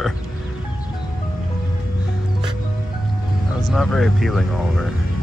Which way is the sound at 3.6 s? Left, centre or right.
Centre.